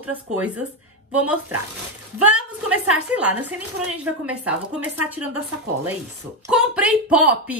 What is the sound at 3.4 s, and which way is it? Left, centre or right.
Speech, centre.